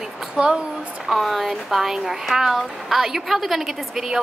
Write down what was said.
We've closed on buying our house. You're probably gonna get this video